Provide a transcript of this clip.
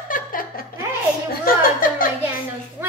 Hey, you blew out some of my candles.